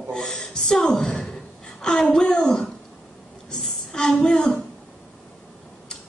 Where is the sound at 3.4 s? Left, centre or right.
Centre.